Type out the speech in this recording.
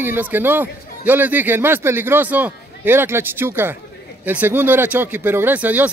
Y los que no, yo les dije, el más peligroso era Tlachichuca, el segundo era Chucky, pero gracias a Dios.